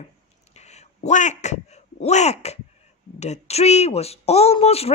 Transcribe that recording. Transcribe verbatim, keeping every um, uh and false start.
Whack! Whack! The tree was almost